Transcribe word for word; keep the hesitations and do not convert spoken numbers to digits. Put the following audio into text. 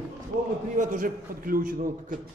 Полный привод уже подключен, он.